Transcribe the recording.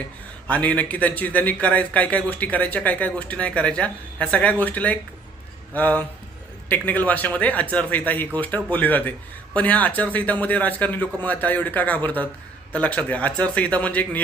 आणि नक्की त्यांनी करायचं काय काय गोष्टी करायच्या, काय काय गोष्टी नाही करायच्या, ह्या सगळ्या गोष्टीला एक टेक्निकल भाषेमध्ये आचारसंहिता ही गोष्ट बोलली जाते. पण ह्या आचारसंहितामध्ये राजकारणी लोक मग आता एवढे का घाबरतात? तर लक्षात घ्या, आचारसंहिता म्हणजे एक नियम.